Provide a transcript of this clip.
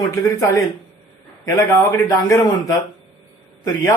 म्हटलं तरी चालेल. याला गावाकडे डांगर म्हणतात. तर या.